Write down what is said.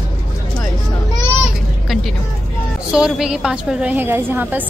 भाई साहब, okay continue. 100 रुपये के 5 मिल रहे हैं गाइस यहाँ पर।